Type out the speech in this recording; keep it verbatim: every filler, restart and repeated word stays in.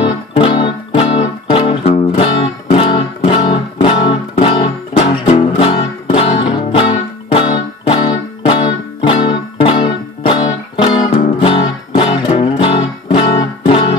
(no speech)